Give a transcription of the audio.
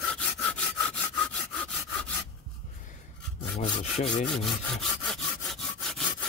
I might as well show you anyway. So.